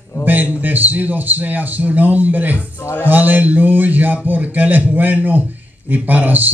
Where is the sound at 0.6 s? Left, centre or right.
Right.